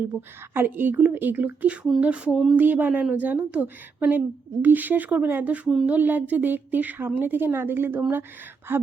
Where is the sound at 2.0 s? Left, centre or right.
Centre.